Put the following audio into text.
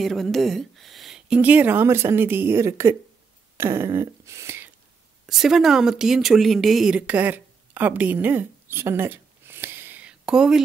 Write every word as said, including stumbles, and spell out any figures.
வந்து இங்கேயே ராமர் சந்நிதி இருக்குது, சிவநாமத்தையும் சொல்லிகிட்டே இருக்கார் அப்படின்னு சொன்னார். கோவில்.